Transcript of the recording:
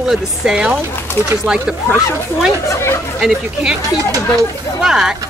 Of the sail, which is like the pressure point, and if you can't keep the boat flat,